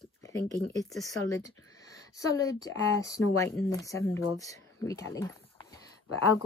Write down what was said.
thinking it's a solid Snow White and the Seven Dwarfs retelling. But I'll go.